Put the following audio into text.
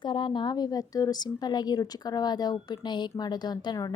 ನಮಸ್ಕಾರ, ನಾವಿವತ್ತು ಸಿಂಪಲ್ಲಾಗಿ ರುಚಿಕರವಾದ ಉಪ್ಪಿಟ್ಟನ್ನ ಹೇಗೆ ಮಾಡೋದು ಅಂತ ನೋಡೋಣ.